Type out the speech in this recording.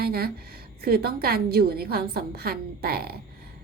นะ คือต้องการอยู่ในความสัมพันธ์แต่